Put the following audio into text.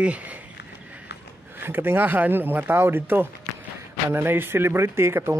Katingahan ang mga tao dito. Nanay celebrity katong.